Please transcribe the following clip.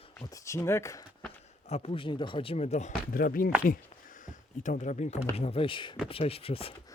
Odcinek, a później dochodzimy do drabinki i tą drabinką można wejść, przejść przez